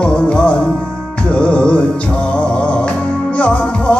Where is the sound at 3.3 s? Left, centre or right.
Left.